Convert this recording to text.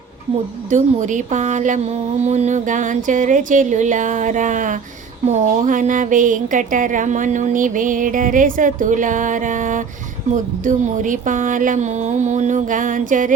ముద్దు మురిపాల మోమును గాంచరే చెలులారా, మోహన వెంకటరమణుని వేడరే సతులారా. ముద్దు మురిపాల మోమును గాంచరే.